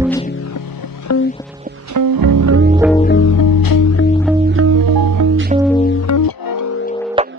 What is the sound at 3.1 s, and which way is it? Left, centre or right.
Music, left.